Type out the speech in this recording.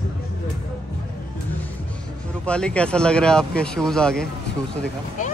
रूपाली कैसा लग रहा है आपके शूज़ आगे? शूज़ तो दिखा।